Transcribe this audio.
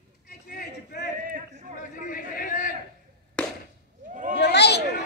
You're late.